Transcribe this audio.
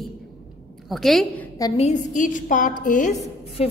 Okay, that means each part is